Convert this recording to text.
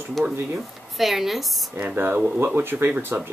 Important to you? Fairness. And what's your favorite subject?